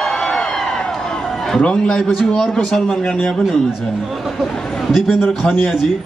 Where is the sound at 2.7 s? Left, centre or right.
Centre.